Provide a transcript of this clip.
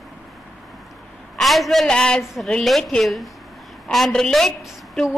as well as relatives and relates to